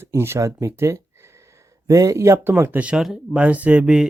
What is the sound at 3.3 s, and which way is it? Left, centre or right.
Speech, right.